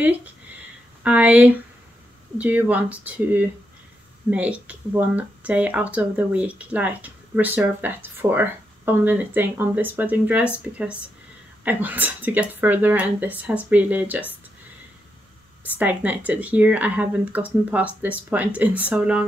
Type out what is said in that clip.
Week. I do want to make one day out of the week, like reserve that for only knitting on this wedding dress, because I want to get further and this has really just stagnated here. I haven't gotten past this point in so long.